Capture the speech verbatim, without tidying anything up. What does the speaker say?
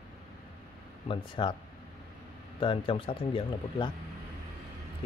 Mình search tên trong sách hướng dẫn là bootloader.